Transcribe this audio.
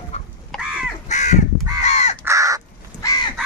(no speech)